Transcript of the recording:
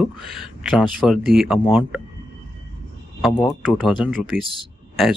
Transfer the amount about 2000 rupees. As